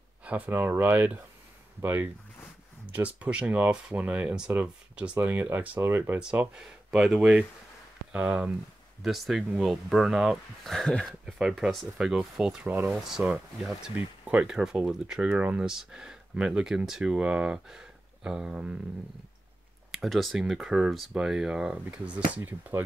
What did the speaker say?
Half an hour ride by just pushing off instead of just letting it accelerate by itself. By the way, this thing will burn out if I go full throttle, so you have to be quite careful with the trigger on this. I might look into adjusting the curves by because this you can plug.